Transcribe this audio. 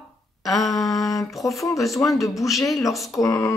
Un profond besoin de bouger lorsqu'on